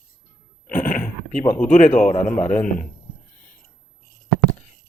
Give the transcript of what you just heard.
B번 would rather라는 말은